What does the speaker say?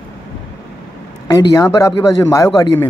And यहाँ पर आपके पास जो मायोकार्डियम है।